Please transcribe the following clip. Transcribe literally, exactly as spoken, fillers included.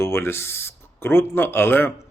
Доволі скрутно, але.